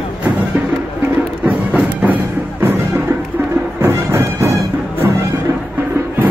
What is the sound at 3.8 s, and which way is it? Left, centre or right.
Music, right.